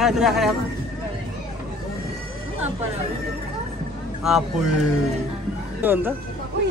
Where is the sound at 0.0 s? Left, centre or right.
Centre.